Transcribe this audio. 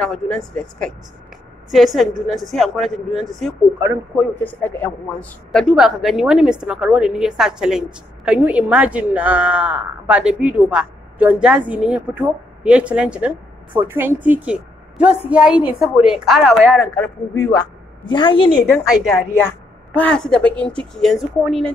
Wa junansu respect, sai son junansu, sai encouraging junansu, sai ƙoƙarin koyaushe su ɗaga 'yan uwansu. Ka duba ka gani, wani Mr. Macaroni ne ya sa challenge. Can you imagine? Ba Davido ba, Don Jazzy ne ya fito ya yi challenge ɗin for 20K. Jos ya yi ne saboda ya ƙara wa yaron ƙarfin gwiwa, ya yi ne don ai dariya, ba su da baƙin ciki. Yanzu ko ni na.